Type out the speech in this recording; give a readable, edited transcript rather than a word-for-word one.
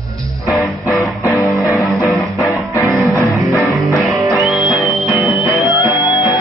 (no speech)